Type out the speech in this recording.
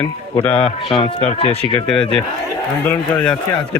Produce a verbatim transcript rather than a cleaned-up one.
কোটা সংস্কার চেয়ে শিক্ষার্থীরা যে আন্দোলন করে যাচ্ছে আজকে।